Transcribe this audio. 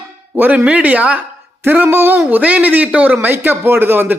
ஒரு மீடியா திரும்பவும் உதயநிதிகிட்ட ஒரு மைக்கை போடுது வந்து.